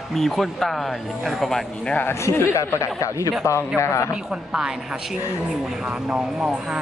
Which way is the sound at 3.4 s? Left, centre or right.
Left.